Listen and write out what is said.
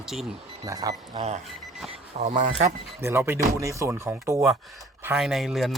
Engine นะครับ ต่อมาครับ เดี๋ยวเราไปดูในส่วนของตัวภายในเรือน